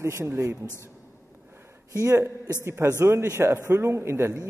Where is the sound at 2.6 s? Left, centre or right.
Right.